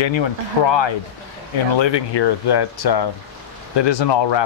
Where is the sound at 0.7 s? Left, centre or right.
Left.